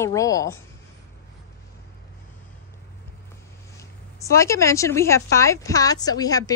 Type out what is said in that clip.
Roll. So like I mentioned, we have 5 pots that we have